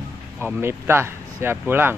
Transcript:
Om Miftah siap pulang.